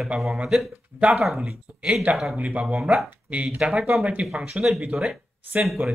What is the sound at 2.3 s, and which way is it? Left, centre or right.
Speech, right.